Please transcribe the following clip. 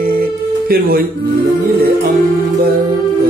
फिर वही नीले नीले अंबर।